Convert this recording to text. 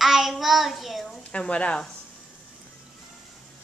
I love you. And what else?